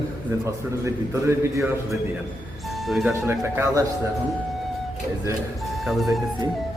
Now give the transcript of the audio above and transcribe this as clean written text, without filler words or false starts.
যে হসপিটালের ভিতরের ভিডিও আসলে দিয়েন। তো এই যে আসলে একটা কাজ আসছে এখন, এই যে কাজে যাইতেছি।